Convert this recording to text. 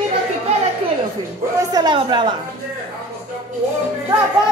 Aqui, pega aqui, meu filho. Depois você leva pra lá. Trabalha.